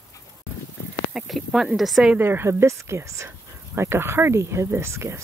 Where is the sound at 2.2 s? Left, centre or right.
Right.